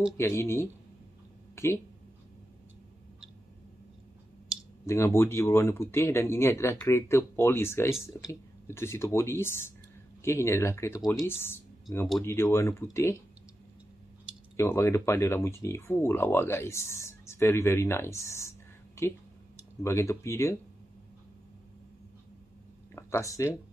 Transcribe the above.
Yang ini. Okay. Dengan body berwarna putih dan ini adalah kereta polis, guys. Okay. Itu situ polis. Okay, ini adalah kereta polis dengan body dia warna putih. Tengok bahagian depan dia lah macam ni. Full lawa, guys. It's very very nice. Okay. Bahagian tepi dia. Atas dia.